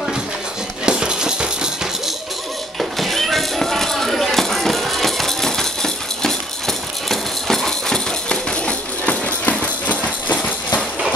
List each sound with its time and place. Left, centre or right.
0.8 s music: centre
2.8 s a sound: centre
7.1 s music: centre; by 10.4 s left